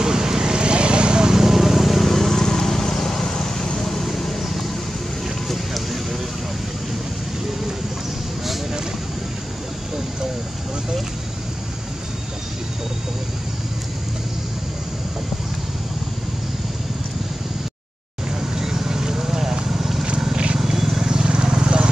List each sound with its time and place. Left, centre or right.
0.0 s vehicle: right
1.3 s vehicle: centre
18.3 s vehicle: centre
20.5 s wild animals: centre
21.1 s vehicle: right